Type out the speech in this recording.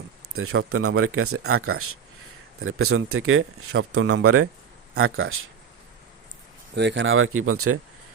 তাহলে সপ্তম নম্বরে কি আছে? আকাশ। তাহলে পেছন থেকে সপ্তম নম্বরে আকাশ। তো এখানে আবার কি বলছে?